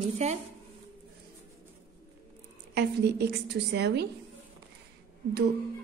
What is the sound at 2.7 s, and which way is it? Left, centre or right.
A woman's voice, right.